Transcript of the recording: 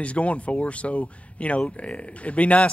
He's going for. So, you know, it'd be nice.